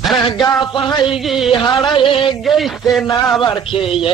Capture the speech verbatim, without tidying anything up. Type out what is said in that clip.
Anaa gaafahaygii hadhay ee geysteenna abarkeeye.